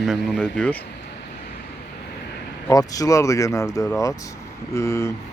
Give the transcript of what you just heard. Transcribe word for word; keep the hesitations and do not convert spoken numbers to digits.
Memnun ediyor. Artçılar da genelde rahat. Ee,